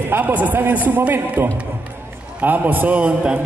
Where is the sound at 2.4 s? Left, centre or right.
Right.